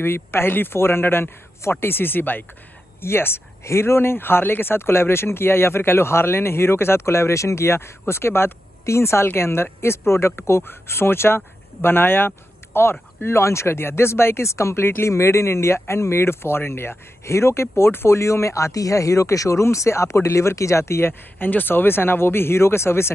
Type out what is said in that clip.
हुई पहली 440 cc bike. Yes, hero ने हार्ले के साथ कोलैबोरेशन किया, या फिर कह लो हार्ले ने हीरो के साथ कोलैबोरेशन किया। उसके बाद 3 साल के अंदर इस प्रोडक्ट को सोचा, बनाया और लॉन्च कर दिया। This bike is completely made in India and made for India. Hero के पोर्टफोलियो में आती है, हीरो के शोरूम से आपको डिलीवर की जाती है एंड जो सर्विस है ना वो भी हीरो के सर्विस।